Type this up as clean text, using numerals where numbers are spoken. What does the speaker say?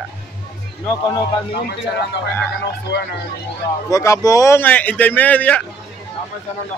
No conozco a ningún tigre. Gente que no suena en ningún lado. Fue campeón en intermedia. Está mencionando.